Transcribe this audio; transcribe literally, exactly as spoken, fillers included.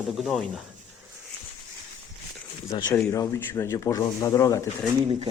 Do Gnojna. Zaczęli robić, będzie porządna droga, te treliny.